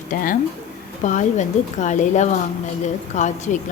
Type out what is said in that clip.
பால் வந்து காலையில் வாங்கினது காய்ச்சி வைக்கலாம்.